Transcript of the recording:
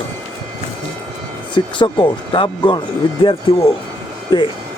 શિક્ષકો, સ્ટાફગણ, વિદ્યાર્થીઓ એ.